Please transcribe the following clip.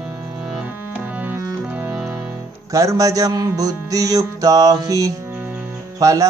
Karmajam buddhiyukta hi.